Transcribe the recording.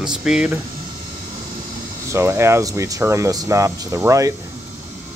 Speed. So as we turn this knob to the right,